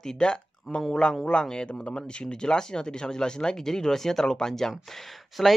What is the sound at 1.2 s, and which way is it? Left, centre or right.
A woman's voice, centre.